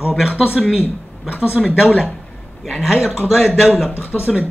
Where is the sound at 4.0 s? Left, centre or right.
Left.